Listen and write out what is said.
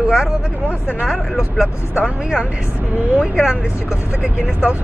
Lugar donde fuimos a cenar, los platos estaban muy grandes, muy grandes, chicos. Eso que aquí en Estados